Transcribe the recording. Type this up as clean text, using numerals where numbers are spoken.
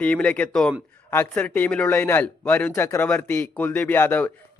ടീമിലേക്കെത്തും. Axar ടീമിലുള്ളതിനാൽ Varun Chakravarthy, Kuldeep Yadav,